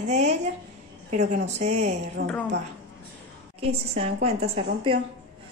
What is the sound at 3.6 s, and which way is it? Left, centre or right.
A woman's voice, right.